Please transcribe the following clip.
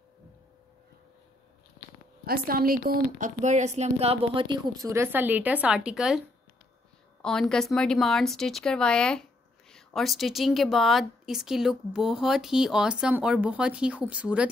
अस्सलाम वालेकुम। अकबर असलम का बहुत ही खूबसूरत सा latest article on customer demand stitch करवाया है और स्टिचिंग के बाद इसकी लुक बहुत ही ऑसम और बहुत ही खूबसूरत।